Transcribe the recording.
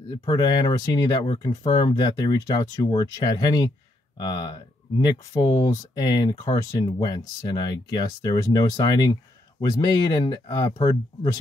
Per Dianna Russini, that were confirmed that they reached out to were Chad Henne, Nick Foles, and Carson Wentz. And I guess there was no signing was made, and per